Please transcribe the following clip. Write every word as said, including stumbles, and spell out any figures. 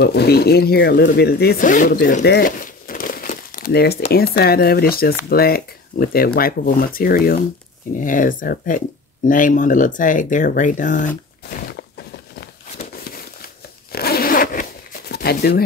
What will be in here, a little bit of this and a little bit of that. There's the inside of it. It's just black with that wipeable material. And it has her pet name on the little tag there, Rae Dunn. I do